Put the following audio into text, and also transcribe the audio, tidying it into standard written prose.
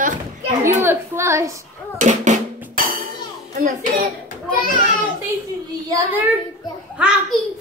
You look flush. I messed up. One facing the other. Hockey.